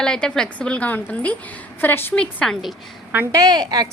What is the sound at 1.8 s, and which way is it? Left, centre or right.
Speech, left.